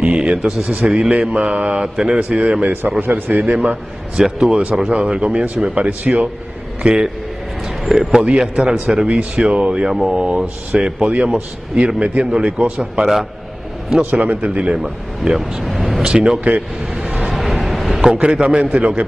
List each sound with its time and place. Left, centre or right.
0.0 s a sound: right
0.7 s speech: right
2.6 s a man's voice: right
4.2 s a man's voice: centre
7.8 s speech: centre
8.1 s a man's voice: centre
12.7 s a man's voice: centre
13.8 s speech: centre
15.6 s speech: centre
16.2 s speech: right
17.3 s a sound: centre
18.2 s speech: right